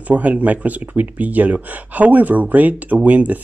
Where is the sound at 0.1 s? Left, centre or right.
Right.